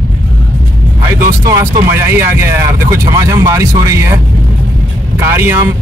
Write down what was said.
भाई दोस्तों आज तो मजा ही आ गया यार। देखो झमाझम बारिश हो रही है। कारियाम।